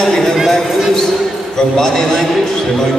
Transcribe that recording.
We have back with us from Body Language. They're going